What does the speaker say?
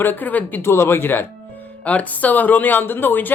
Bırakır ve bir dolaba girer. Ertesi sabah Ron uyandığında oyuncak